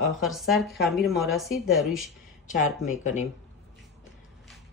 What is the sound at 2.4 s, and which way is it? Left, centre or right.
Speech, left.